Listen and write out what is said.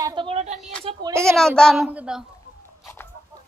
এত বড়টা নিয়েছো, পড়ে এই যে নাও, দাও। আমাকে দাও।